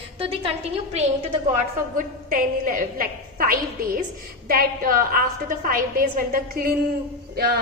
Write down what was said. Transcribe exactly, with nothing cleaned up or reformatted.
So they continue praying to the god for good ten, eleven, like five days, that uh, after the five days when the clean uh,